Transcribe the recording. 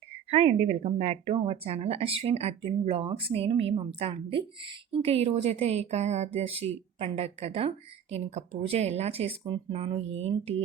Hi అండి, welcome back to our channel Ashwin Arjun vlogs. నేను మీ మమతా అండి. ఇంకా ఈరోజైతే ఏకాదశి పండగ కదా, నేను ఇంకా పూజ ఎలా చేసుకుంటున్నాను ఏంటి.